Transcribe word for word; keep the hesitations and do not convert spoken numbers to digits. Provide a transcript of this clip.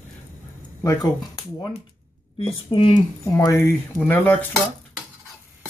Like a one teaspoon of my vanilla extract.